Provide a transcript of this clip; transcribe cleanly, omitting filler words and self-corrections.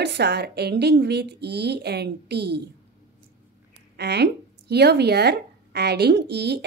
Words are ending with ENT, and here we are adding